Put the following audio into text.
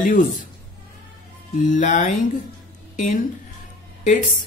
Values lying in its.